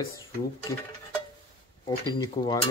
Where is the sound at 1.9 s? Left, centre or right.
Centre.